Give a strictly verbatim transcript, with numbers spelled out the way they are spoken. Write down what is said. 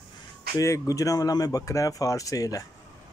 तो ये गुजरांवाला में बकरा है, फार सेल है।